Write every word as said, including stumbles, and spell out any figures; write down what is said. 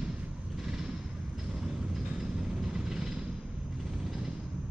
(no speech)